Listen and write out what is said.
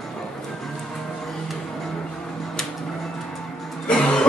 (no speech)